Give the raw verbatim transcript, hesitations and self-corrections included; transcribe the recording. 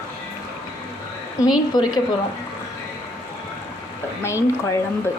மீன் பொரிக்க போகிறோம். மீன் குழம்பு.